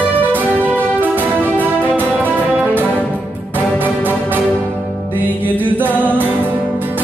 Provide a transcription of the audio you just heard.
They get down.